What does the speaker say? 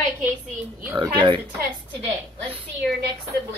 All right, Casey, you passed the test today. Let's see your next sibling.